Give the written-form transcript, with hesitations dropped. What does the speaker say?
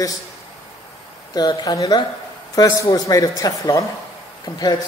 This cannula, first of all, it's made of Teflon compared